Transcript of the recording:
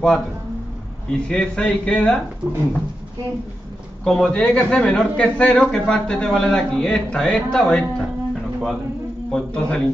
4. Y si es 6 queda 1. ¿Qué? Como tiene que ser menor que 0, ¿qué parte te vale de aquí? ¿Esta, esta o esta? Menos 4. Pues entonces el